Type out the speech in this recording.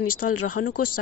स्थल रहनुको।